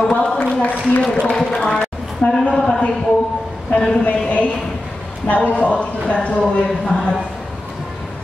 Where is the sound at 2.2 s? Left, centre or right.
Left.